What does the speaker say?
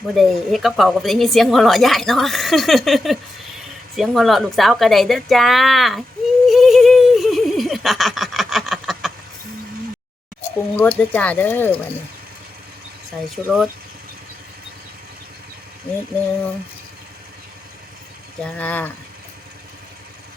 บ่ได้เฮ็ดกับข้าวก็บ่ได้ยินเสียงหัวเราะยายเนาะ เสียงหัวเราะลูกสาวก็ได้เด้อจ้า ปรุงรสเด้อจ้าเด้อบัดนี้ ใส่ชูรส นิดนึง จ้า